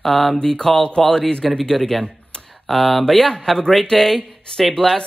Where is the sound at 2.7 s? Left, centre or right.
Centre.